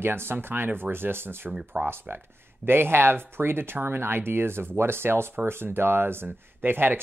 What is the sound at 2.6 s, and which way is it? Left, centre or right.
Speech, right.